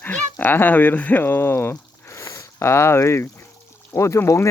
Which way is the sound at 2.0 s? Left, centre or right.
Left.